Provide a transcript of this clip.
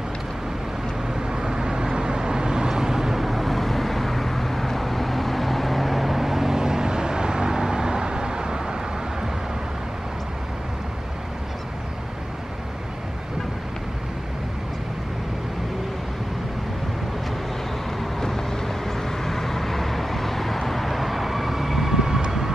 (no speech)